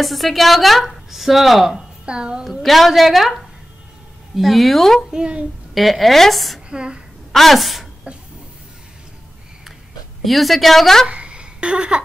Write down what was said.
S से क्या होगा? स। तो क्या हो जाएगा? U A S us. You से क्या होगा?